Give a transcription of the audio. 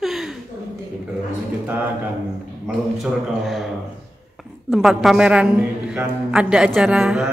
Ini kita akan meluncur ke tempat pameran, ada acara.